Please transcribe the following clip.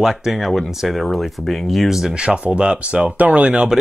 Collecting. I wouldn't say they're really for being used and shuffled up, so don't really know, but